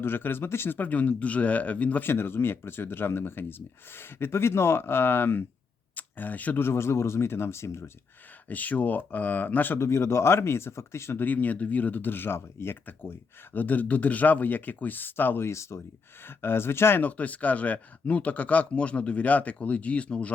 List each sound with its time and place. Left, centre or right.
0.0 s speech: left
2.0 s speech: left
8.4 s speech: left
9.8 s speech: left
11.2 s speech: left